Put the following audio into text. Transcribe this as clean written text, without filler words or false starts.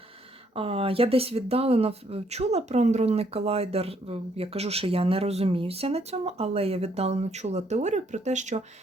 Я десь віддалено чула про адронний колайдер. Я кажу, що я не розуміюся на цьому, але я віддалено чула теорію про те, що